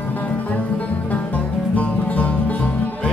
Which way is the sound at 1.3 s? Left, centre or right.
Left.